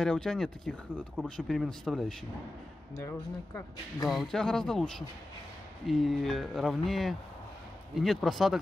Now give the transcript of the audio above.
Говоря, у тебя нет такой большой перемены составляющей. Дорожная карта. Да, у тебя гораздо лучше. И ровнее. И нет просадок.